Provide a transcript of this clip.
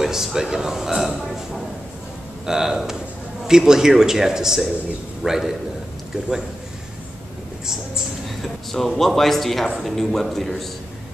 But you know, people hear what you have to say when you write it in a good way. That makes sense. So what advice do you have for the new Webleaders?